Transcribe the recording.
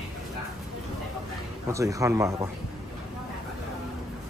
我自己看着买吧。